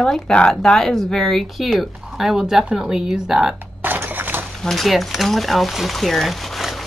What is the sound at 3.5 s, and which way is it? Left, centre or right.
Music, right.